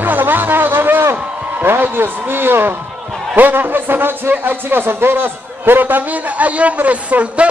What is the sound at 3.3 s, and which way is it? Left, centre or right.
A man's voice, right.